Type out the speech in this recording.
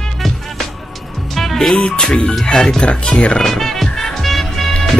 Day 3, hari terakhir.